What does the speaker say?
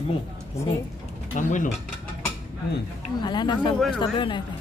Bon, bon, tan bueno. Alana, está bueno.